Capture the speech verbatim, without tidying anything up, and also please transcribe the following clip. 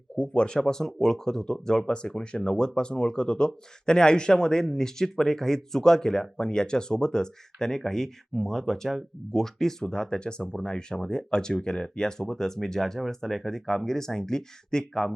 खूप वर्षापासून ओळखत होतो, जवळपास एकोणीसशे नव्वदपासून ओळखत होतो. त्याने आयुष्यामध्ये निश्चितपणे काही चुका केल्या, पण याच्यासोबतच त्याने काही महत्त्वाच्या गोष्टीसुद्धा त्याच्या संपूर्ण आयुष्यामध्ये अचीव केल्या आहेत. यासोबतच मी ज्या ज्या वेळेस त्याला एखादी कामगिरी सांगितली, ती काम.